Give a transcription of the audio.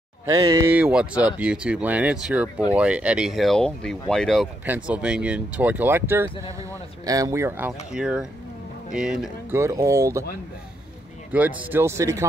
Hey, what's up, YouTube land? It's your boy, Eddie Hill, the White Oak, Pennsylvanian toy collector. And we are out here in good old, good Steel City.